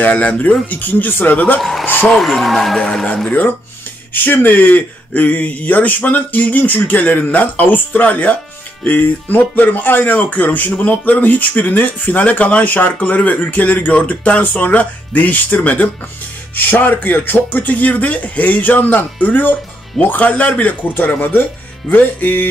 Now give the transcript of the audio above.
Değerlendiriyorum. İkinci sırada da şov yönünden değerlendiriyorum. Şimdi yarışmanın ilginç ülkelerinden Avustralya. Notlarımı aynen okuyorum. Şimdi bu notların hiçbirini finale kalan şarkıları ve ülkeleri gördükten sonra değiştirmedim. Şarkıya çok kötü girdi. Heyecandan ölüyor. Vokaller bile kurtaramadı. Ve